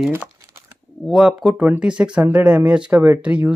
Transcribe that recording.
वो आपको 2600 mAh का बैटरी यूज़।